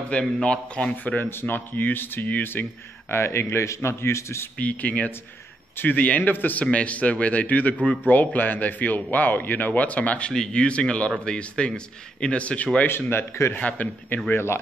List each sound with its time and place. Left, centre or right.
0.1 s a man's voice: centre
1.3 s speech: left
3.1 s a man's voice: left
4.6 s speech: left
6.6 s a man's voice: left
12.8 s speech: left
13.6 s speech: left
14.3 s a man's voice: left